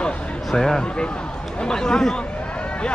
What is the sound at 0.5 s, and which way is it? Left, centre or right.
Speech, centre.